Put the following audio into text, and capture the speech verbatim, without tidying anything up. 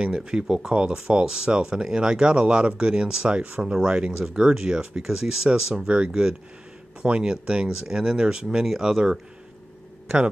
That people call the false self. And, and I got a lot of good insight from the writings of Gurdjieff, because he says some very good, poignant things. And then there's many other kind of